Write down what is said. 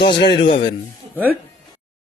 10 গাড়ি ঢুকাবেন।